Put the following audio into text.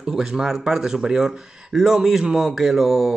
Smart, parte superior, lo mismo que lo